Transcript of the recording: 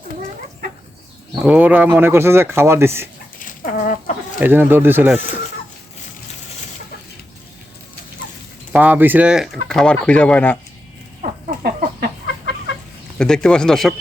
ওরা মনে করছে যে খাবার দিচ্ছি, এই জন্য দৌড় দিয়ে চলে আসছে। পা বিছড়ে খাবার খুঁজে পায় না। তো দেখতে পাচ্ছেন দর্শক।